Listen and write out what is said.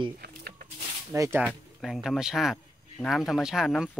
ได้จากแหล่งธรรมชาติ น้ำธรรมชาติน้ำฝ